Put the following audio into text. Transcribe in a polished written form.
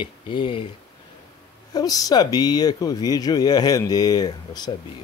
Eu sabia que o vídeo ia render, eu sabia.